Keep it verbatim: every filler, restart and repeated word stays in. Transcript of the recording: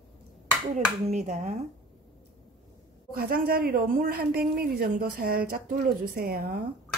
뿌려줍니다. 가장자리로 물 한 백 밀리리터 정도 살짝 둘러주세요.